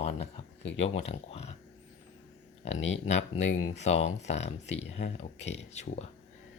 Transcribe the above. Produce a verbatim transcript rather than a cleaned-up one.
อนนะครับ คือโยกมาทางขวา อันนี้นับ หนึ่ง สอง สาม สี่ ห้า โอเค ชัวร์